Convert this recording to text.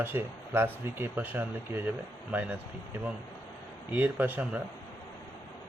পাশে প্লাস বিকে এ পাশে আনলে কী হয়ে যাবে? Minus B. এবং এ এর পাশে আমরা